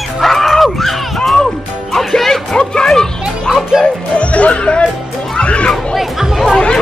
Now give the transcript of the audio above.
Oh! Oh! Okay, okay, okay, okay. Wait, I'm